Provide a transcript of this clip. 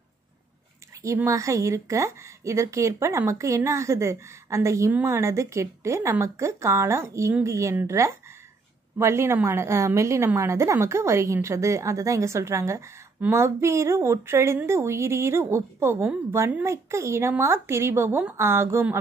இம்மாக இருக்க இதற்கேற்ப நமக்கு என்ன ஆகுது? அந்த இம்மானது கெட்டு நமக்கு காலம் இங்கு என்ற வல்லினமான மெல்லினமானது நமக்கு வருகின்றது. அதுதான் இங்கே சொல்கிறாங்க. மவ்வீறு ஒற்றழிந்து உயிரீறு ஒப்பவும் வன்மைக்கு இனமா திரிபவும் ஆகும்.